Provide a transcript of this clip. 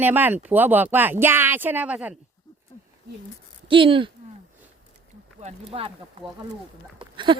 ในบ้านผัวบอกว่าอย่าชนะว่าสัน กิน กิน กวนที่บ้านกับผัวก็ลูกกันละ